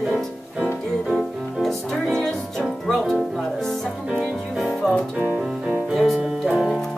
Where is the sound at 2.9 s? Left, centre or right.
Centre.